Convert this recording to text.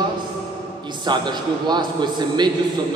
Vlast i sadašnju vlast koje se međusobno